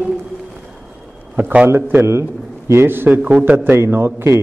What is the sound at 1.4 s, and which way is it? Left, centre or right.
A man's voice, right.